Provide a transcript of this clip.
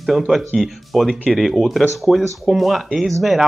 Tanto aqui pode querer outras coisas como a Esmeralda.